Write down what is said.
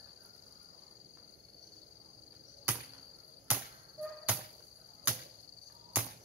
(no speech)